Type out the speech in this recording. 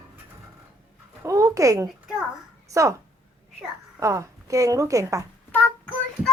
โอ้เก่ง Så. อ๋อเก่งลูกเก่งปะ Paku.